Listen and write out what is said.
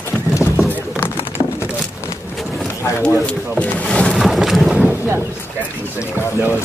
Yeah. No.